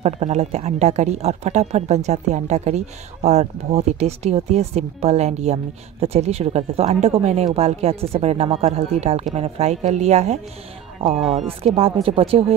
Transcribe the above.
फटाफट बना लेते हैं अंडा करी और फटाफट बन जाती है अंडा करी और बहुत ही टेस्टी होती है, simple and yummy. तो चलिए शुरू करते हैं। तो अंडे को मैंने उबाल के अच्छे से मैंने नमक और हल्दी डाल के मैंने फ्राई कर लिया है और इसके बाद में जो बचे हुए